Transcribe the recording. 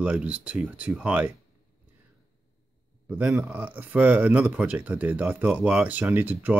Load was too high. But then for another project I did, I thought, well, actually I need to